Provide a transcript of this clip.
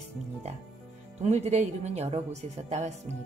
있습니다. 동물들의 이름은 여러 곳에서 따왔습니다.